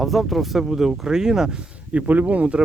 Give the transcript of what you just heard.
А завтра все буде Україна, і по-любому треба.